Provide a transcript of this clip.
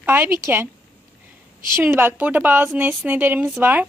Aybike. Şimdi bak burada bazı nesnelerimiz var.